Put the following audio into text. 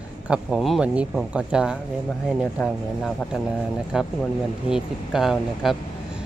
ครับผมวันนี้ผมก็จะแวะมาให้แนวทางหวยลาวพัฒนานะครับวันที่ 19 นะครับ